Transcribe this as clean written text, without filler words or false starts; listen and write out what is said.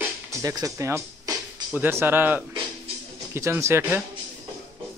देख सकते हैं आप। उधर सारा किचन सेट है।